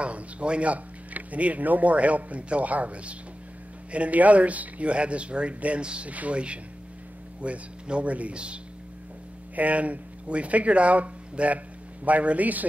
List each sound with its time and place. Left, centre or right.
0.0 s speech: right
9.6 s speech: right